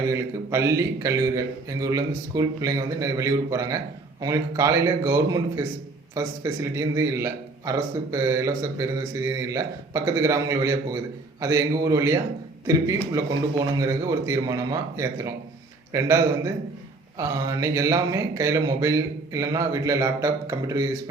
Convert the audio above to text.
மாணவிகளுக்கு பள்ளி, கல்லூரிகள், எங்கள் ஊர்லேருந்து ஸ்கூல் பிள்ளைங்க வந்து நிறைய வெளியூர் போகிறாங்க. அவங்களுக்கு காலையில் government bus facility வந்து இல்லை. அரசு இலவச பேருந்து வசதியும் இல்லை. பக்கத்து கிராமங்கள் வழியாக போகுது. அதை எங்கள் ஊர் வழியாக திருப்பி உள்ளே கொண்டு போகணுங்கிறது ஒரு தீர்மானமாக ஏற்றுறோம். ரெண்டாவது வந்து இன்றைக்கி எல்லாமே கையில் மொபைல் இல்லைன்னா வீட்டில் laptop, computer use.